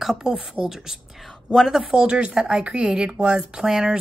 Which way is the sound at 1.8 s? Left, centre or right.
Centre.